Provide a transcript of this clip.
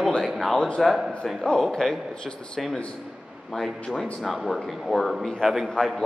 Able to acknowledge that and think, oh, okay, it's just the same as my joints not working or me having high blood.